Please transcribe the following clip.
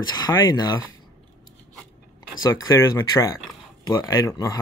It's high enough so it clears my track, but I don't know how.